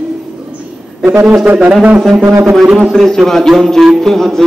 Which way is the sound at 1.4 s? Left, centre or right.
Right.